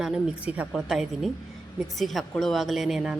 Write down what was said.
ನಾನು ಮಿಕ್ಸಿಗೆ ಹಾಕ್ಕೊಳ್ತಾ ಇದ್ದೀನಿ. ಮಿಕ್ಸಿಗೆ ಹಾಕ್ಕೊಳ್ಳುವಾಗಲೇ ನಾನು.